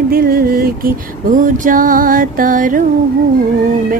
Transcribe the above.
दिल की बुझाता रहूं मैं।